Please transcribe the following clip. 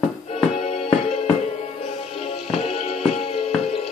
(no speech)